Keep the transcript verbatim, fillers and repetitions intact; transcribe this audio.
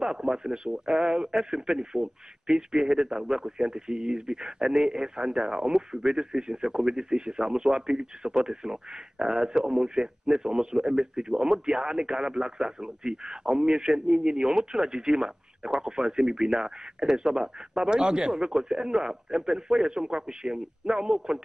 Kumase no so, ɛfɛ mpanimfoɔ P S P headed by Owura Kwesi Nyantakyi U S B ɛne ɛsanda a ɔmo firi radio stations ɛkɔ radio stations a ɔmo nso appeal to supporters no sɛ ɔmo nhwɛ ne sɛ ɔmo nso no ɛmɛ stadium. Ɔmo deɛ ne Ghana Black Stars no, nti ɔmo nhwɛ ne nye ni ɔmo to na gyegye ma ɛkɔ akɔfa nsɛm bebree na ɛna nso aba baba yi nso on record sɛ ɛno a mpanimfoɔ yɛ sɛ ɔmo kɔ akɔhyia mu na ɔmo.